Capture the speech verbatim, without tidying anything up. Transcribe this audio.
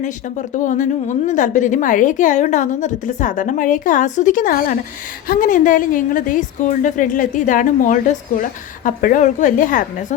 ഇഷ്ടം, പുറത്ത് പോകുന്നതിനും ഒന്നും താല്പര്യം. ഇനി മഴയൊക്കെ ആയതുകൊണ്ടാണെന്നൊന്നും അറിയത്തില്ല. സാധാരണ മഴയൊക്കെ ആസ്വദിക്കുന്ന ആളാണ്. അങ്ങനെ എന്തായാലും ഞങ്ങൾ ഇതേ സ്കൂളിന്റെ ഫ്രണ്ടിലെത്തി. ഇതാണ് മോളുടെ സ്കൂൾ. അപ്പോഴും അവൾക്ക് വലിയ ഹാപ്പിനെസ്.